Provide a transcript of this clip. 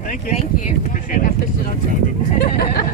Thank you. Thank you. Appreciate it. I pushed it on you.